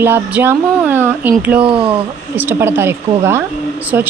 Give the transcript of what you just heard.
గులాబ్ జాము ఇంట్లో ఇష్టపడతారు ఎక్కువగా. సో.